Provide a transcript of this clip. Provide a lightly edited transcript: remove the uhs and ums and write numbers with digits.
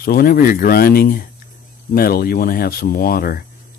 So whenever you're grinding metal, you want to have some water.